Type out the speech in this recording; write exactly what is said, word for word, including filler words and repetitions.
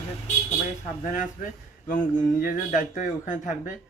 সবাই সাবধানে আসবে এবং নিজেদের দায়িত্ব ওখানে থাকবে।